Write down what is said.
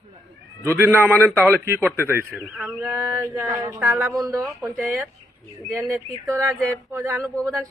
যদি না মানেন তাহলে কি করতে চাইছেন? আমরা তালা বন্ধ পঞ্চায়েত, যে নেতৃত্বরা যে প্রধান উপপ্রধান।